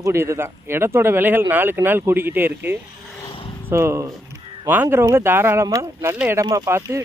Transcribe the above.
கூடியது தான். இடத்தோட விலைகள் நாளுக்கு நாள் கூடிக்கிட்டே இருக்குது. ஸோ வாங்குறவங்க தாராளமாக நல்ல இடமா பார்த்து.